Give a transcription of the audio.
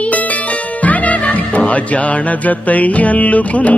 ఆ జాణ జతై అల్లుకున్న.